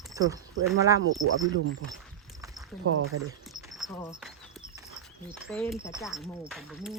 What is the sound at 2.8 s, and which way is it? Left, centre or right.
Speech, right.